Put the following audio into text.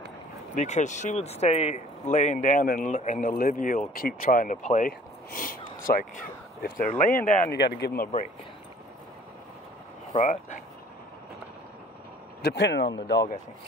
Because she would stay laying down and Olivia will keep trying to play. It's like, if they're laying down, you got to give them a break. Right? Depending on the dog, I think.